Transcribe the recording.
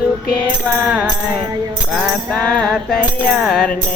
કહેવાય, પાતા તૈયાર.